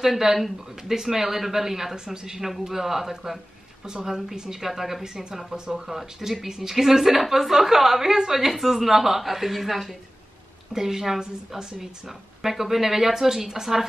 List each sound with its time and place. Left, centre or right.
0.0 s a woman's voice: centre
5.0 s speech: right
5.9 s a woman's voice: centre
10.7 s a woman's voice: centre